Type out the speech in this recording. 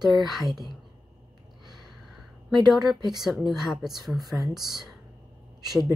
Hiding. My daughter picks up new habits from friends. She'd been